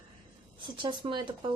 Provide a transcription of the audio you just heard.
Сейчас мы это